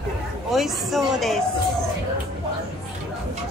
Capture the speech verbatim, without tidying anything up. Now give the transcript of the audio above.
美味しそうです。